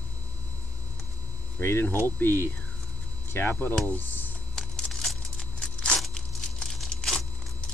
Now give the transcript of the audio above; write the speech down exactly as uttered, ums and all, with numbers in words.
Braden Holtby, Capitals.